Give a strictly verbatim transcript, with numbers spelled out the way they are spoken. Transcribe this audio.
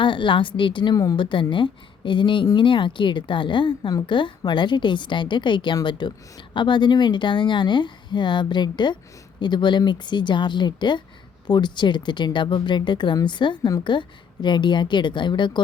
Last ഡേറ്റിന് മുമ്പ് തന്നെ ഇതിനെ ഇങ്ങനെ ആക്കിയെടുത്താൽ നമുക്ക് വളരെ ടേസ്റ്റായിട്ട് കഴിക്കാൻ പറ്റും. അപ്പോൾ അതിന് വേണ്ടിയിട്ടാണ് ഞാൻ ബ്രെഡ് ഇതുപോലെ മിക്സി ജാറിലിട്ട് പൊടിച്ചെടുത്തിട്ടുണ്ട്. അപ്പോൾ ബ്രെഡ് ക്രംസ് നമുക്ക് റെഡിയാക്കി എടുക്കാം. ഇവിടെ.